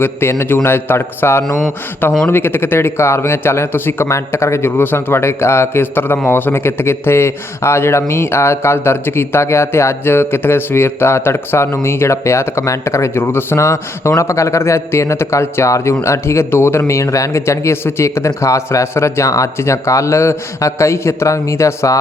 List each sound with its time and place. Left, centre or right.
0.0 s speech: left